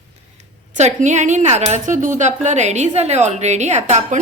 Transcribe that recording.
चटणी आणि नारळाचं दूध आपलं रेडी झालं ऑलरेडी. आता आपण.